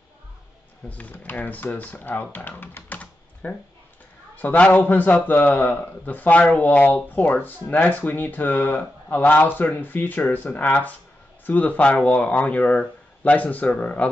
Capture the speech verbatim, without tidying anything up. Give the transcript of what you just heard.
This is ANSYS outbound. Okay. So that opens up the, the firewall ports. Next, we need to allow certain features and apps through the firewall on your license server.